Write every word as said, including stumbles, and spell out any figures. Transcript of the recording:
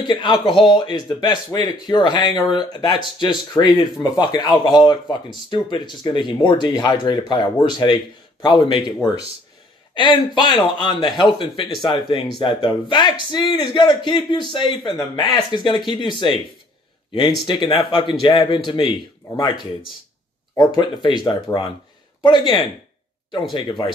Drinking alcohol is the best way to cure a hangover. That's just created from a fucking alcoholic, fucking stupid. It's just gonna make you more dehydrated, probably a worse headache, probably make it worse. And final on the health and fitness side of things, that the vaccine is gonna keep you safe and the mask is gonna keep you safe. You ain't sticking that fucking jab into me or my kids or putting the face diaper on. But again, don't take advice.